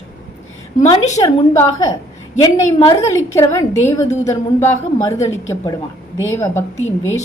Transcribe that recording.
மனுஷர் முன்பாக என்னை மறுதலிக்கிறவன் தேவதூதர் முன்பாக மறுதலிக்கப்படுவான். தேவ பக்தியின் வேஷ.